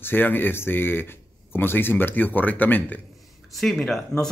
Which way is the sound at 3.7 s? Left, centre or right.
Centre.